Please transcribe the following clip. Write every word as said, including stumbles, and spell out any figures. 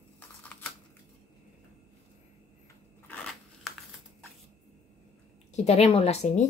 Quitaremos la semilla.